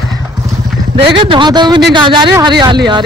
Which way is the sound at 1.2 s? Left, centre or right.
Centre.